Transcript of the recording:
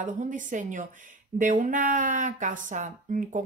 Un diseño de una casa con